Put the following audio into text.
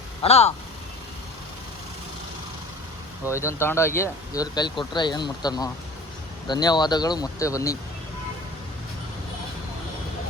ಅಣ್ಣ. ಓ, ಇದನ್ನು ತಗೊಂಡೋಗಿ ಇವ್ರ ಕೈಲಿ ಕೊಟ್ಟರೆ ಏನು ಮಾಡ್ತಾರೆ? ಧನ್ಯವಾದಗಳು, ಮತ್ತೆ ಬನ್ನಿ.